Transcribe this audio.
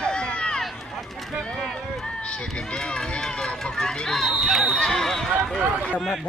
Second down, handoff up the middle, number 2.